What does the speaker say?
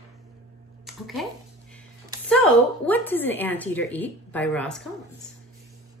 Okay, so What Does an Anteater Eat by Ross Collins.